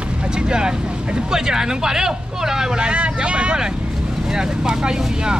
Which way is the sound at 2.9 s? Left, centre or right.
Right.